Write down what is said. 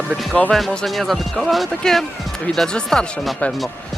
Zabytkowe, może nie zabytkowe, ale takie widać, że starsze na pewno.